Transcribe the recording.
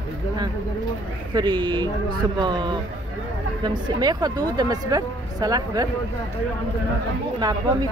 ها. فري صباغ. ما ياخذوا دمسبر صلاح بر. مع بامي.